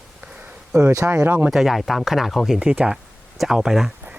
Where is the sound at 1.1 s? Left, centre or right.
Right.